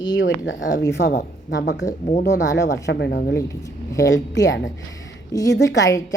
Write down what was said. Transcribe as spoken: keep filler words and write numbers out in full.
ഈ ഒരു വിഭവം നമുക്ക് മൂന്നോ നാലോ വർഷം വേണമെങ്കിലും ഇരിക്കും. ഹെൽത്തിയാണ്. ഇത് കഴിച്ചാൽ.